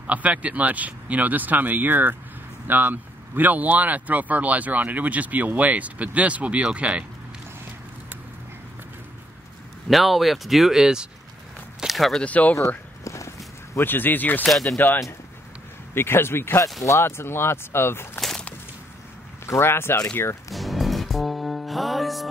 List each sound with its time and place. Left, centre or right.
0.0 s speech: right
9.8 s speech: centre
12.2 s speech: left
12.5 s a sound: left
13.7 s speech: left
14.5 s speech: centre
15.9 s speech: left
19.4 s speech: left
20.5 s music: centre